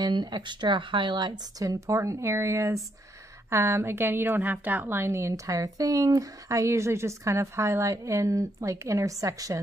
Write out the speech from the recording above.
Extra highlights to important areas. Again, you don't have to outline the entire thing. I usually just kind of highlight in like intersections.